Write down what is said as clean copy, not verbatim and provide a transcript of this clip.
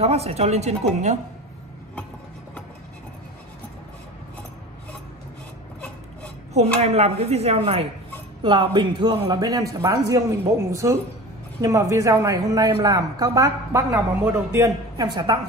Các bác sẽ cho lên trên cùng nhé. Hôm nay em làm cái video này là bình thường là bên em sẽ bán riêng mình bộ ngũ sự, nhưng mà video này hôm nay em làm các bác nào mà mua đầu tiên em sẽ tặng.